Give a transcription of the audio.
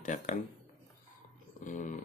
Membedakan.